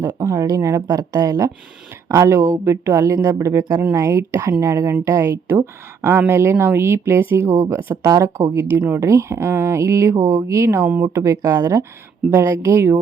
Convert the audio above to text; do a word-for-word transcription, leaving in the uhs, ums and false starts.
ಹಳ್ಳಿ ನೆನಪು ಬರ್ತಾ ಇಲ್ಲ. ಅಲ್ಲಿ ಹೋಗ್ಬಿಟ್ಟು ಅಲ್ಲಿಂದ ಬಿಡ್ಬೇಕಾದ್ರೆ ನೈಟ್ ಹನ್ನೆರಡು ಗಂಟೆ ಆಯಿತು. ಆಮೇಲೆ ನಾವು ಈ ಪ್ಲೇಸಿಗೆ ಹೋಗಿ ಸತಾರಕ್ಕೆ ಹೋಗಿದ್ವಿ ನೋಡ್ರಿ. ಇಲ್ಲಿ ಹೋಗಿ ನಾವು ಮುಟ್ಟಬೇಕಾದ್ರೆ ಬೆಳಗ್ಗೆ ಏಳು.